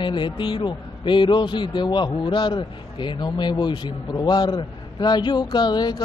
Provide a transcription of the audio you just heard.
Le tiro, pero sí te voy a jurar que no me voy sin probar la yuca de.